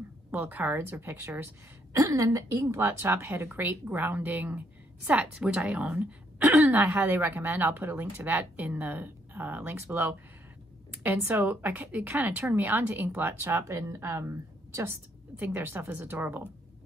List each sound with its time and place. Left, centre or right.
0.3 s a woman's voice: right
2.0 s a woman's voice: right